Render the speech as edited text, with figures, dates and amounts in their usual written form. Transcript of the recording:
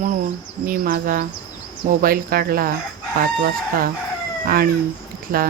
म्हणून मी माझा मोबाईल काढला 5 वाजता आणि तिथला.